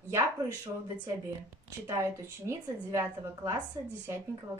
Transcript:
Я прыйшоў да цябе. Читает ученица 9 класса Десятникова.